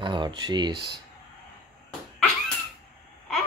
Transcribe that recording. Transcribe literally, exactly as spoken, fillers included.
Oh, jeez.